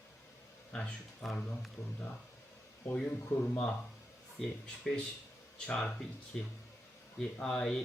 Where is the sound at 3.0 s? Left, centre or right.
Left.